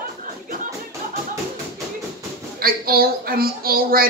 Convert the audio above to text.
I'm already.